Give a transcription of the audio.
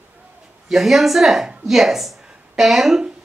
यही आंसर है? यस, 10।